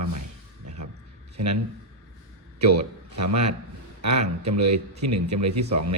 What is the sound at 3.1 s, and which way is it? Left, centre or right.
Speech, right.